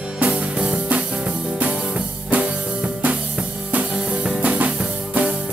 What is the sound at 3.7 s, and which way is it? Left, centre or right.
Music, right.